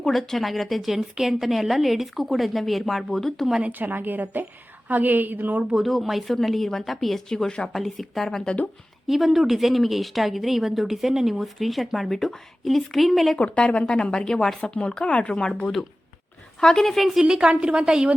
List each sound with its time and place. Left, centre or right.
0.0 s a woman's voice: centre
3.7 s a woman's voice: right
5.7 s a woman's voice: centre
7.3 s a woman's voice: centre
9.0 s a woman's voice: centre
13.4 s a woman's voice: left; by 14.6 s centre
14.6 s a woman's voice: left; by 17.2 s centre
17.2 s a woman's voice: right